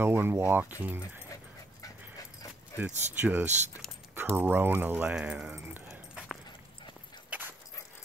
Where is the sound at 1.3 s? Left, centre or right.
Left.